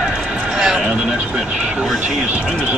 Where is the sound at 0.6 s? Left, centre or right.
Centre.